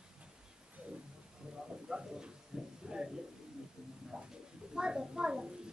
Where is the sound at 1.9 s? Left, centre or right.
Centre.